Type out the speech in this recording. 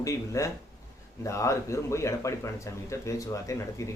முடிவில் இந்த 6 பேரும் போய் எடப்பாடி பழனிசாமி கிட்ட பேச்சுவார்த்தை நடத்தி.